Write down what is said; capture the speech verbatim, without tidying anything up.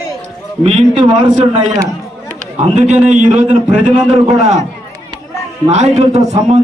మీ ఇంటి వారసుడిని అయ్యా. అందుకనే ఈ రోజున ప్రజలందరూ కూడా నాయకులతో సంబంధం.